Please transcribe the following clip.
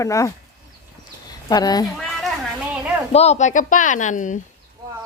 พิ่นว่า ไปนะ มาเด้อหาแม่เด้อ บ่ไปกับป้านั่น